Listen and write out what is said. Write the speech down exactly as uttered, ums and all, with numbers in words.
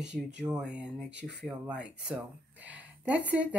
You joy and makes you feel light. So that's it.